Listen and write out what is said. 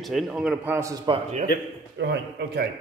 I'm going to pass this back to you. Yep. Right, okay.